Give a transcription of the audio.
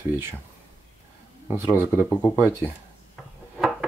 Свечи. Ну, сразу, когда покупаете,